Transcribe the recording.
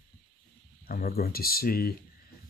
And we're going to see